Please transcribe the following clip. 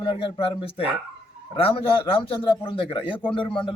నాయుడు గారు ప్రారంభిస్తే రామచంద్రాపురం దగ్గర ఏ కొండూరు మండలం.